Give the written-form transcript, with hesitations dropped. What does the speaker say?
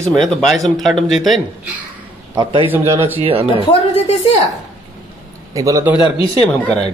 में तो 22 में थर्ड में जैते ने और 23 में जाना चाहिए। तो फोर में जेतै से। एक बोला 2020 में हम कराए।